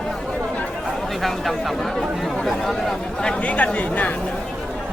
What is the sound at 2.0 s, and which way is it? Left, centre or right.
Speech, centre.